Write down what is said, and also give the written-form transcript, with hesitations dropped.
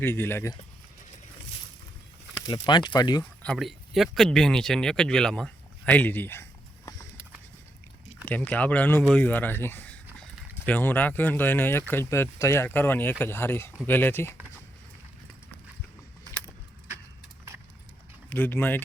નીકળી ગઈ લાગે. એટલે પાંચ પાડીઓ આપણી એક જ બહેની છે ને એક જ વેલામાં હાલી લીધી, કેમ કે આપણે અનુભવી વાળા છીએ. કે હું રાખ્યો ને તો એને એક જ તૈયાર કરવાની, એક જ હારી પહેલેથી દૂધમાં એક.